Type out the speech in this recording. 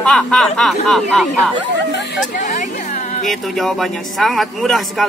Itu jawabannya sangat mudah sekali.